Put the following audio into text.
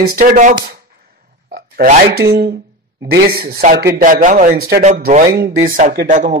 Instead of writing this circuit diagram or instead of drawing this circuit diagram.